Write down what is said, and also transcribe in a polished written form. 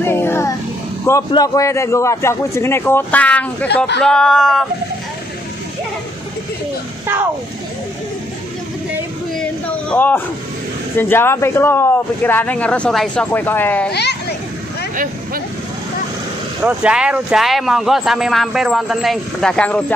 Goblok kowe nek nggo wadah kuwi jenenge kotang, kowe goblok. Bento. Oh, sing jawab iki lho, pikirane ngeres ora iso kowe kok. Rujake, rujake monggo sami mampir wonten ing pedagang rujak.